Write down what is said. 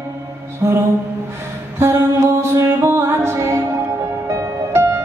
서로 다른 곳을 보았지.